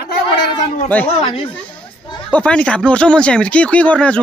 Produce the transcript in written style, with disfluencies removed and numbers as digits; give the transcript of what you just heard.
भाइ। ओ पानी थाप्नुपर्छ हौ मान्छे, हामी त के के गर्नु आज?